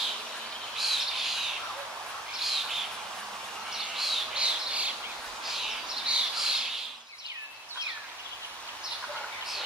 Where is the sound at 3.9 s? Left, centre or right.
Centre.